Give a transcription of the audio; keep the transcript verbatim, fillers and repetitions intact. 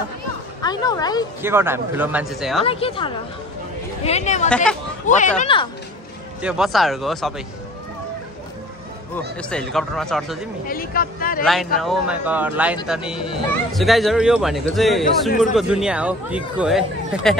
I know, right? के गर्नु हामी ठुलो मान्छे चाहिँ? हँ? मलाई के थाहा र, हेर्ने मात्रै। ऊ बच्चा। हेर्नु न। त्यो बच्चाहरूको हो सबै। ओ, यस्तो हेलिकप्टरमा चढ्छौ तिमी? Helicopter. Line, oh my God, line त नि। सो गाइजहरू, यो भनेको चाहिँ सुँगुरको दुनियाँ हो, पिगको है।